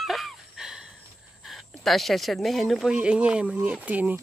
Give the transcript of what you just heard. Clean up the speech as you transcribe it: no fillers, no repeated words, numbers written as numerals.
Ta hret hret mai henu pawh hi eng nge mawni a tih ni.